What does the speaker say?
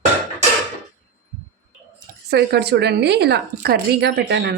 So ఇక్కడ చూడండి, ఇలా కర్రీగా పెట్టాను.